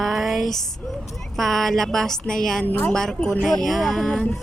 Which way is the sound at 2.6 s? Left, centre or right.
Left.